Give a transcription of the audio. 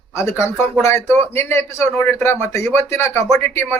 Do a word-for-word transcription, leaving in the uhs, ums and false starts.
ಅದು ಕನ್ಫರ್ಮ್ ಕೂಡ ಆಯ್ತು. ನಿನ್ನೆ ಎಪಿಸೋಡ್ ನೋಡಿರ್ತೀರ. ಮತ್ತೆ ಇವತ್ತಿನ ಕಬಡ್ಡಿ ಟೀಮ್.